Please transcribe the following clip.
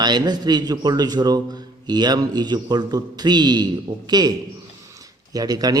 Minus 3 is equal to 0, m is equal to 3. Okay, या ठिकाणी.